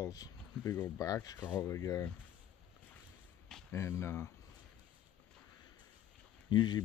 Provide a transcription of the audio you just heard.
Big old box call I got. And usually